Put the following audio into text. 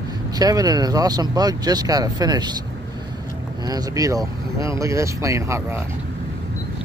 Kevin and his awesome bug just got it finished. There's a Beetle. Oh, look at this flame hot rod.